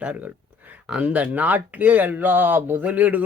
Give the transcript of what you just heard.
அந்த நாட்டிலே எல்லா முதலீடுகளும்.